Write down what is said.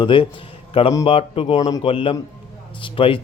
Kadambattukonam Kollam.